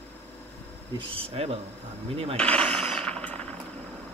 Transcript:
Disable, minimize.